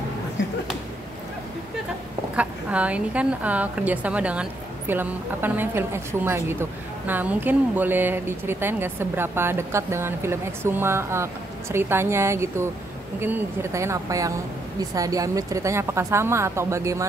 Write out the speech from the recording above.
Kak, ini kan kerjasama dengan film apa namanya, film Exhuma gitu. Nah, mungkin boleh diceritain nggak seberapa dekat dengan film Exhuma ceritanya gitu? Mungkin diceritain apa yang bisa diambil ceritanya, apakah sama atau bagaimana?